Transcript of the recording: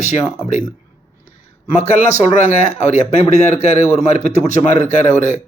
விஷயம் அப்படின்னு. மக்கள்லாம் சொல்கிறாங்க, அவர் எப்பயும் இப்படி தான் இருக்கார், ஒரு மாதிரி பித்து பிடிச்ச மாதிரி இருக்கார் அவர்.